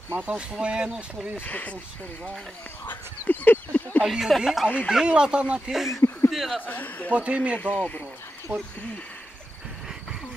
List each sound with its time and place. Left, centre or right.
0.2 s speech: right
0.5 s speech: centre
1.4 s a man's voice: left
2.9 s a sound: left
4.0 s speech: centre
5.0 s speech: centre
5.7 s speech: centre
5.9 s a sound: left
6.3 s speech: centre
6.6 s a man's voice: left
7.2 s speech: right
7.5 s a man's voice: left
8.5 s speech: right